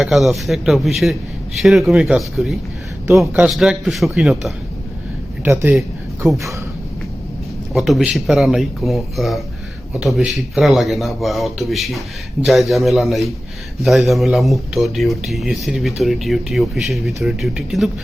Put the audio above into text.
কাজ আছে একটা অফিসে, সেরকমই কাজ করি। তো কাজটা একটু শৌখিনতা, এটাতে খুব অত বেশি প্যারা নাই, কোনো অত বেশি প্যারা লাগে না বা অত বেশি যায় ঝামেলা নাই, যায় ঝামেলা মুক্ত ডিউটি, এসির ভিতরে ডিউটি, অফিসের ভিতরে ডিউটি। কিন্তু